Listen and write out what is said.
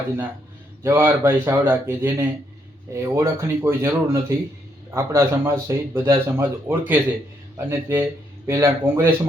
સમાજના જવાહરભાઈ ચાવડા કે જેને ઓળખની કોઈ જરૂર નથી, આપણા સમાજ સહિત બધા સમાજ ઓળખે છે અને તે પહેલાં કોંગ્રેસમાં.